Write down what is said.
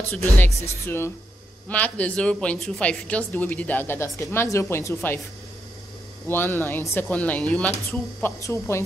What to do next is to mark the 0.25, just the way we did the Agbada skirt. Mark 0.25, one line, second line. You mark 2.